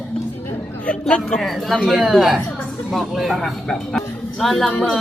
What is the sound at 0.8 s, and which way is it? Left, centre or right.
Speech, centre.